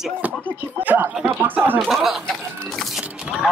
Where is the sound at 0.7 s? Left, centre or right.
Right.